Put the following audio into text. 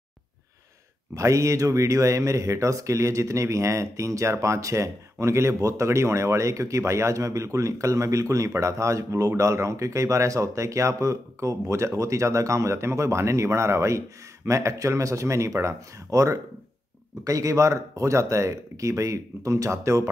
भाई ये जो वीडियो है मेरे हेटर्स के लिए, जितने भी हैं 3 4 5 6, उनके लिए बहुत तगड़ी होने वाले है। क्योंकि भाई आज मैं बिल्कुल नहीं, कल मैं बिल्कुल नहीं पढ़ा था, आज व्लॉग डाल रहा हूँ। क्योंकि कई बार ऐसा होता है कि आपको बहुत ही ज़्यादा काम हो जाते हैं। मैं कोई बहाने नहीं बना रहा भाई, मैं एक्चुअल में सच में नहीं पढ़ा। और कई कई बार हो जाता है कि भाई तुम चाहते हो।